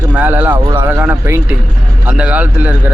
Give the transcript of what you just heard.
மேலெல்லாம் அவ்வளோ அழகான பெயிண்டிங், அந்த காலத்தில் இருக்கிற.